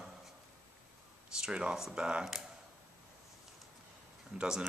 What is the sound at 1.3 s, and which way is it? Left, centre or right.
Speech, centre.